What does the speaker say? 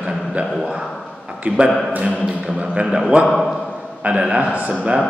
Dakwah. Akibatnya menyebarkan dakwah adalah sebab.